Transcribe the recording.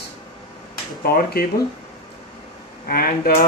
The power cable, and